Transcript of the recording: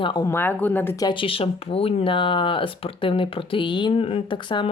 На омегу, на дитячий шампунь, на спортивний протеїн так само.